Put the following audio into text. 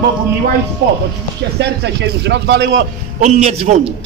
Bogumiła i spod. Oczywiście serce się już rozwaliło, on nie dzwoni.